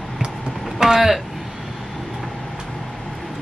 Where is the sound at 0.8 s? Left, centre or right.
Centre.